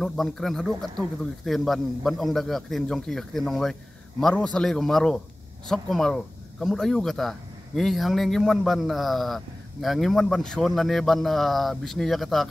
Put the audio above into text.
Ban kren haduh katto kito ki ktien ban ong da ka ktien jong ki, ka ktien nongwei. Maro sale ko maro, sob ko maro. Ka mut aïu kata? Ngi hangne ngim wan ban shon lane ban bishni ïa kata.